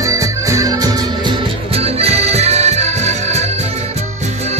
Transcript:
(no speech)